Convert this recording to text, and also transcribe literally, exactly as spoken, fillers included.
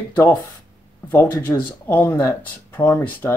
Off voltages on that primary stage.